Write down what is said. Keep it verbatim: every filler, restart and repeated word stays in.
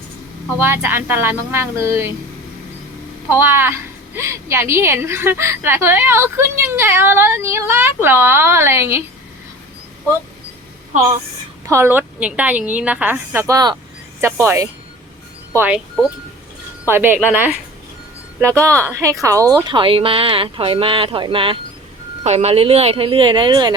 เพราะว่าจะอันตรายมากๆเลย เพราะว่า อย่างที่เห็น หลายคนเอ้ยเอาขึ้นยังไงเอารถอันนี้ลากเหรออะไรอย่างงี้ปุ๊บพอพอรถอย่างได้อย่างนี้นะคะ แล้วก็จะปล่อย ปล่อยปุ๊บ ปล่อยเบรกแล้วนะ แล้วก็ให้เขาถอยมา ถอยมา ถอยมา ถอยมาเรื่อยๆเรื่อยๆเรื่อยๆ